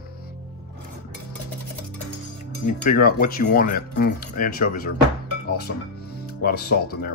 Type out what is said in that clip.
You can figure out what you want in it. Anchovies are awesome. A lot of salt in there.